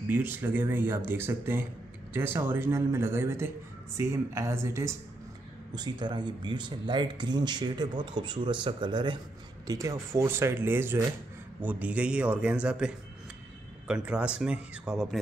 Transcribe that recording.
Beads लगे हुए हैं, ये आप देख सकते हैं, जैसा ओरिजिनल में लगाए हुए थे same as it is उसी तरह ये बीड्स है। Light green shade है, बहुत खूबसूरत सा कलर है, ठीक है। और four side less जो है वो दी गई है ऑर्गेन्जा पे कंट्रास्ट में। इसको आप अपने